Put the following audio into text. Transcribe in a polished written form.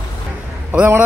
അപ്പോൾ നമ്മുടെ